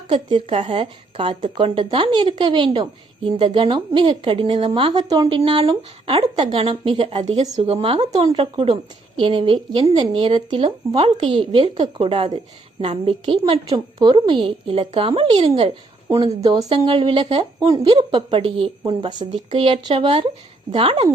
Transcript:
பக்கத்திற்காக காத்து கொண்டுதான் இருக்க வேண்டும். இந்த கணம் மிக கடினமாக தோன்றினாலும் அடுத்த கணம் மிக அதிக சுகமாக தோன்றக்கூடும். எனவே எந்த நேரத்திலும் வாழ்க்கையை வெறுக்கக்கூடாது. நம்பிக்கை மற்றும் பொறுமையை இழக்காமல் இருங்கள். உனது தோஷங்கள் விலக உன் விருப்பப்படியே உன் வசதிக்கு ஏற்றவாறு தானங்கள்.